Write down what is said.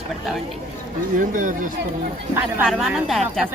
పెడతామండి. ఏం తయారు చేస్తారు? పరమాన్నం తయారు చేస్తాం.